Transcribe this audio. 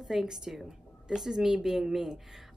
Thanks to. This is me being me.